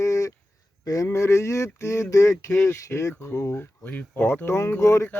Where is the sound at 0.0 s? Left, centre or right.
Left.